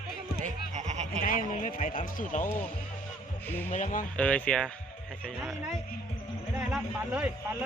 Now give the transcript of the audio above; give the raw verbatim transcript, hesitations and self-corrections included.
ไอ้ไอ้มันไม่ไปตามสูตรเรา ลืมไปแล้วมั้ง เออไอเฟียไอเฟียอยู่นั่นแหละ ไม่ได้ละปั่นเลยปั่นเลย